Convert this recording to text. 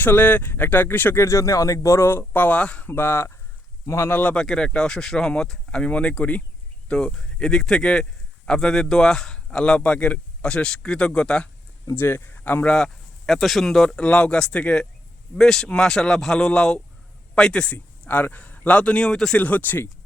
আসলে একটা কৃষকের জন্য অনেক বড় পাওয়া বা মহান আল্লাহ পাকের একটা অশেষ রহমত আমি মনে করি। তো এদিক থেকে আপনাদের দোয়া, আল্লাহ পাকের অশেষ কৃতজ্ঞতা যে আমরা এত সুন্দর লাউ গাছ থেকে বেশ মাশাআল্লাহ ভালো লাউ পাইতেছি। আর লাউ তো নিয়মিত সেল হচ্ছেই।